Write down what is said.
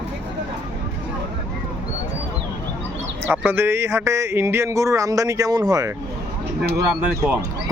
আপনাদের এই হাটে ইন্ডিয়ান গরুর আমদানি কেমন হয়? ইন্ডিয়ান গরু আমদানি কম।